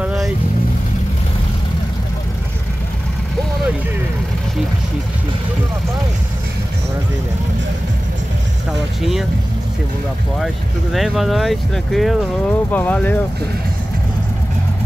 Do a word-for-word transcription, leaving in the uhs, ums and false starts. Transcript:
Boa noite. Boa noite. Chique, chique, chique, chique. Maravilha. Calotinha, símbolo da Porsche. Tudo bem? Boa noite, tranquilo? Opa, valeu.